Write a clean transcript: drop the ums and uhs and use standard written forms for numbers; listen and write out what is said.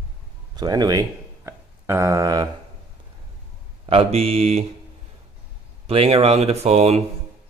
So anyway, I'll be playing around with the phone.